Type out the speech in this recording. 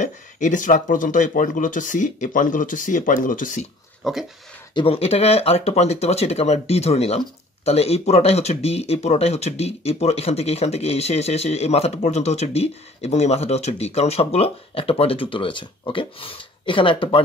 এই ডিস্টের আগ পর্যন্ত এই পয়েন্টগুলো হচ্ছে সি, এই পয়েন্টগুলো হচ্ছে সি, এই পয়েন্টগুলো হচ্ছে সি। ওকে, এবং এটাকে আরেকটা পয়েন্ট দেখতে পাচ্ছি, এটাকে আমরা ডি ধরে নিলাম। তাহলে এই পুরোটাই হচ্ছে ডি, এই পুরোটাই হচ্ছে ডি, এই পুরো এখান থেকে এখান থেকে এসে এসে এসে এই মাথাটা পর্যন্ত হচ্ছে ডি এবং এই মাথাটা হচ্ছে ডি, কারণ সবগুলো একটা পয়েন্টে যুক্ত রয়েছে। ওকে, এখানে একটা পয়েন্ট।